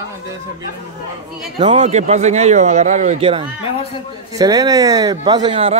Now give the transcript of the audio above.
No, que pasen ellos a agarrar lo que quieran. Selene, pasen a agarrar.